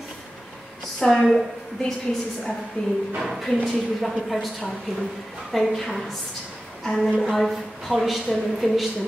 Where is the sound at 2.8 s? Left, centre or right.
Left.